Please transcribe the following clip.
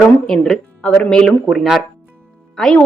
என்று அவர் மேலும் கூறினார்.